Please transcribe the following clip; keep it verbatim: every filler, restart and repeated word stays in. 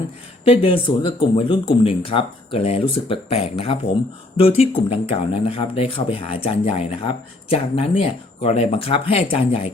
ได้เดินสวนกับกลุ่มวัยรุ่นกลุ่มหนึ่งครับก็แลรู้สึกแปลกๆนะครับผม โดยที่กลุ่มดังกล่าวนั้นนะครับได้เข้าไปหาอาจารย์ใหญ่นะครับ จากนั้นเนี่ยก็ได้บังคับให้อาจารย์ใหญ่